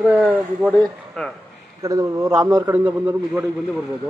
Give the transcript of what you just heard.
ಮುದುವಾಡಿ ಕಡೆಯಿಂದ ಬರ್ಬೋದು, ರಾಮನಗರ ಕಡೆಯಿಂದ ಬಂದರು ಮುದುವಾಡಿಗೆ ಬಂದು ಬರ್ಬೋದು.